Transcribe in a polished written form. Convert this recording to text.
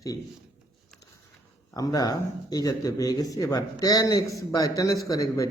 3। আমরা এই জাতীয় পেয়ে গেছি। এবার tan x by tan square x by।